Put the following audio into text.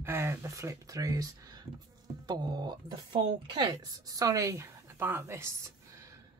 the flip throughs for the full kits. Sorry about this.